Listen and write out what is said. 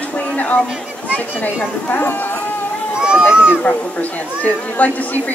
Between 600 and 800 pounds. But they can do front flipper stands too. If you'd like to see for